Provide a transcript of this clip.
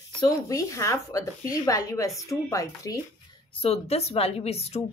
So we have the p value as 2 by 3. So this value is 2.